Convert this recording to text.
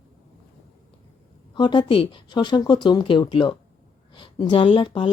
হঠাৎই শশাঙ্ক চমকে উঠল। জানলার পাল্লা।